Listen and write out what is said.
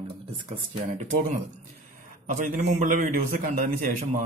Discuss ചെയ്യാനായിട്ട് പോകുന്നത്. അപ്പോൾ ഇതിനു മുമ്പുള്ള വീഡിയോസ് കണ്ടതിന് ശേഷം.